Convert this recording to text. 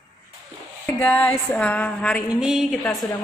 Guys, hari ini kita sudah